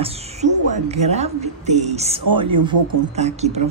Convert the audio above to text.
A sua gravidez. Olha, eu vou contar aqui para